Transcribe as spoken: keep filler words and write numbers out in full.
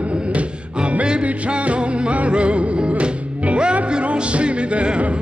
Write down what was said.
I may be trying on my road. Well, if you don't see me there.